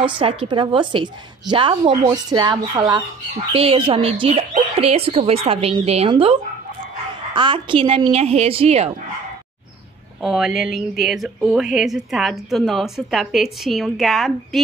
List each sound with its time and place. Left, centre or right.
0.0 s a woman's voice: centre
10.2 s speech: centre